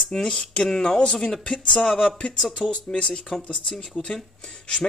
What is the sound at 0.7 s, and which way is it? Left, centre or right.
Speech, centre.